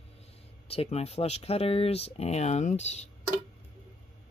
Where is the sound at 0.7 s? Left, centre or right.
Left.